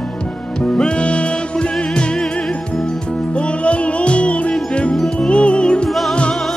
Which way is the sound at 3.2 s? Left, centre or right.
Left.